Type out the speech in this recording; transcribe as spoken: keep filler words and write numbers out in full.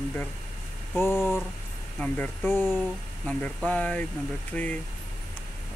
Number four, number two, number five, number three.